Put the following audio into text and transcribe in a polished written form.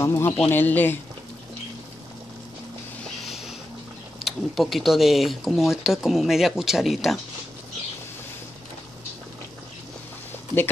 Vamos a ponerle un poquito de, como esto es como media cucharita de